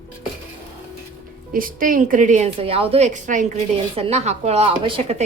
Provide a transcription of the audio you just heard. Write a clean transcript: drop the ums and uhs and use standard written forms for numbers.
ಇಷ್ಟೇ ಇಂಗ್ರೀಡಿಯೆಂಟ್ಸ್, ಯಾವುದೂ ಎಕ್ಸ್ಟ್ರಾ ಇಂಗ್ರೀಡಿಯೆಂಟ್ಸನ್ನು ಹಾಕೊಳ್ಳೋ ಅವಶ್ಯಕತೆ.